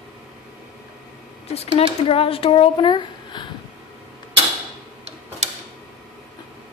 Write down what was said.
Disconnect the garage door opener.